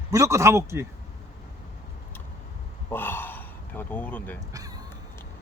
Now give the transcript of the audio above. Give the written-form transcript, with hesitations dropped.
무조건 다 먹기. 와, 배가 너무 부른데.